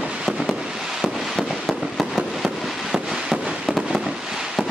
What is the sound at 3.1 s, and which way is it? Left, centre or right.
Firecracker, centre.